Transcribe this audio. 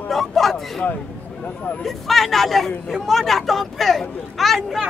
Nobody. Finally, the mother don pay. I know.